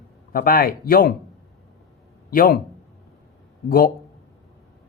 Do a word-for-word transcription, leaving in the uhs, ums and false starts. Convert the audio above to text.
ต่อไป ยง ยง โก。